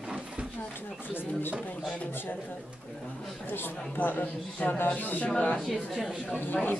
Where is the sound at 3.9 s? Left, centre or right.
Left.